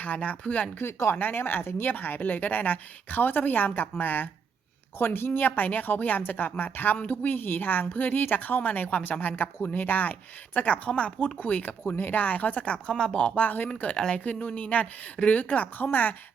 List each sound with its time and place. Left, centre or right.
0.0 s speech: left
0.8 s speech: left
1.2 s speech: left
4.9 s a woman's voice: left
11.3 s speech: left
11.8 s speech: left
13.3 s speech: left
14.3 s speech: left
15.8 s speech: left